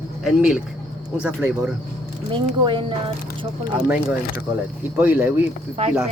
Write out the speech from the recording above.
And milk. Unsa flavor? Mango and chocolate. A mango and chocolate. I po ile? Pila?